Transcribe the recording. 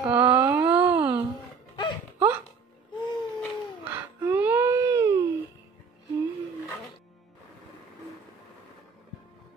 아. 어? 음.